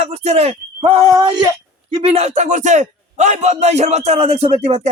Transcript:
করছে রে, হায় রে, কি বিনাশটা করছে। ওই বদমাইশের বাচ্চারা দেখছো বেটি।